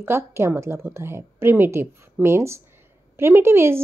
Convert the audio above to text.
का क्या मतलब होता है? Primitive means, primitive is